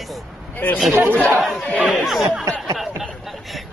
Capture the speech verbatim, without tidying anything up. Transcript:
Escucha es.